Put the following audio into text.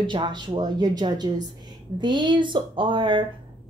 Joshua, your Judges. These are